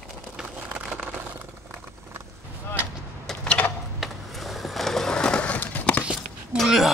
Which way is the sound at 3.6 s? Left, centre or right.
Left.